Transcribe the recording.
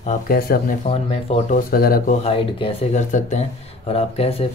आप कैसे अपने फ़ोन में फ़ोटोज़ वगैरह को हाइड कैसे कर सकते हैं और आप कैसे।